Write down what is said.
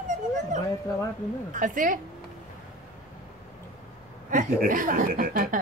Vaya a trabajar primero. ¿Así ve?